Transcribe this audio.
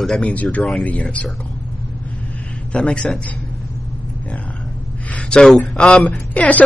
That means you're drawing the unit circle. Does that make sense? Yeah. So,